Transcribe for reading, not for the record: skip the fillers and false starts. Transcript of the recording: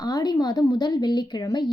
ஆடி மாதம் முதல் வெள்ளிக்கிழமை.